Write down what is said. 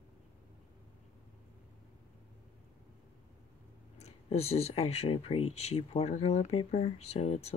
This is actually a pretty cheap watercolor paper, so it's